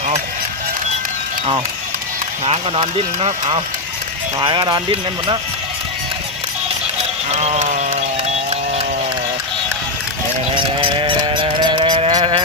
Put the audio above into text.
เอา ช้างก็นอนดิ้นนะครับ เอา ควายก็นอนดิ้นกันหมดแล้ว เอา